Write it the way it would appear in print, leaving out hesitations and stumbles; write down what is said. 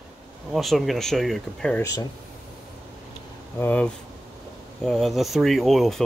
Also, I'm going to show you a comparison of the three oil